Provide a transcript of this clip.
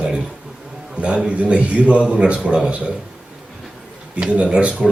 ನಾನು ಇದನ್ನ ಹೀರೋ ಆಗು ನಡ್ಸ್ಕೊಡಲ್ಲ ಸರ್, ಇದನ್ನ ನಡ್ಸ್ಕೊಡೋ.